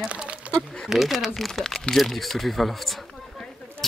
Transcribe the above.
Teraz myślę. Dziennik survivalowca.